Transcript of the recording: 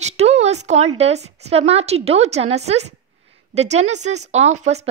2 is called as spermatidogenesis, the genesis of a